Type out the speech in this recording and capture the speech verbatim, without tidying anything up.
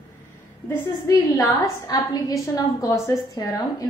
This is the last application of Gauss's theorem. In